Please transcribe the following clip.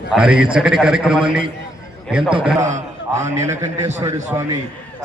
మరి ఈ చక్కటి కార్యక్రమాన్ని ఎంతో ఘన ఆ నీలకంఠేశ్వరుడు స్వామి.